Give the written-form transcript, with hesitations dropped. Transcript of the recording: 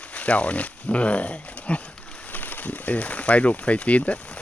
เจ้านี่ เอ้ย ไปลูกใส่ตีนเถอะ